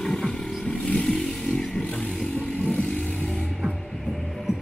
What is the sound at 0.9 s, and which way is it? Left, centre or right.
Vehicle, centre.